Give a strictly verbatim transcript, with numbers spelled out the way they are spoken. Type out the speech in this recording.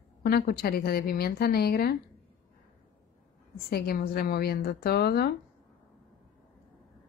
Una cucharita de pimienta negra. Seguimos removiendo todo.